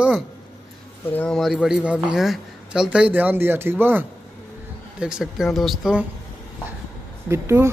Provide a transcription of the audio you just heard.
और यहाँ हमारी बड़ी भाभी हैं। चलते ही ध्यान दिया, ठीक बा। देख सकते हैं दोस्तों बिट्टू।